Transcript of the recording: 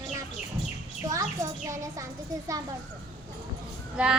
આપીશ, તો આપ સૌ તેને શાંતિથી સાંભળશો.